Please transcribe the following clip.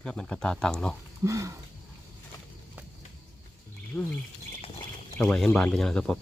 เกือบมันกระตาตังเนาะ เอาไว้เห็นบานเป็นยังไงครับผม